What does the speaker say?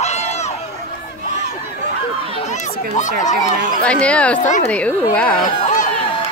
It's gonna start giving out. I know, somebody. Ooh, wow.